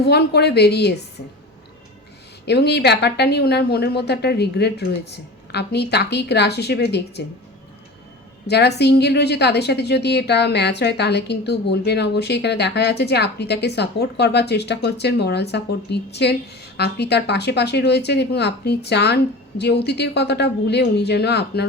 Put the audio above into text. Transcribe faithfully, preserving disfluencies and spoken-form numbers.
On করে বেরিয়ে এসছে এবং এই ব্যাপারটা নিয়ে ওনার মনের মধ্যে একটা রিগ্রেট রয়েছে। আপনি তাকেই ক্রাশ হিসেবে দেখছেন। যারা সিঙ্গেল রয়েছে তাদের সাথে যদি এটা ম্যাচ হয় তাহলে কিন্তু বলবেন অবশ্যই। এখানে দেখা যাচ্ছে যে আপনি তাকে সাপোর্ট করবার চেষ্টা করছেন, মরাল সাপোর্ট দিচ্ছেন, আপনি তার পাশে পাশে রয়েছেন এবং আপনি চান যে অতীতের কথাটা ভুলে উনি যেন আপনার।